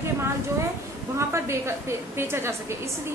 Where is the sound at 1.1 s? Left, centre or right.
Right.